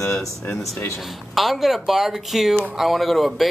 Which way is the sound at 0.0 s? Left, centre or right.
Left.